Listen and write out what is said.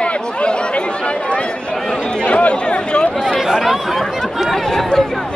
I don't care.